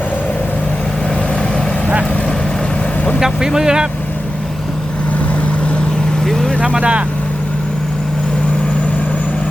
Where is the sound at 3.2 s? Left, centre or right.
Centre.